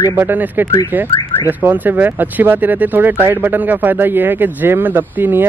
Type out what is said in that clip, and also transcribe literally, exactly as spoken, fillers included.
ये बटन इसके ठीक है, रिस्पॉन्सिव है। अच्छी बात ये रहती है, थोड़े टाइट बटन का फायदा ये है कि जेब में दबती नहीं है।